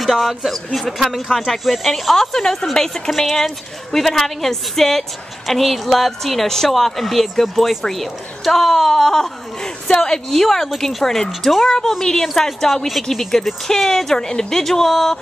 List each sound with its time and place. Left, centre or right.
0.0 s speech: centre
0.7 s a woman's voice: centre